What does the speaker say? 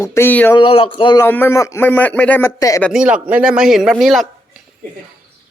ตีเราไม่ได้มาแตะแบบนี้หรอกไม่ได้มาเห็นแบบนี้หรอก